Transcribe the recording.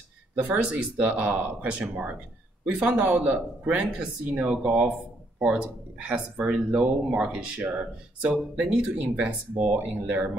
The first is the question mark. We found out the Grand Casino Gulfport has very low market share, so they need to invest more in their